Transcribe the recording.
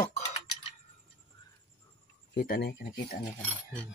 Kita ni, kita ni, kani.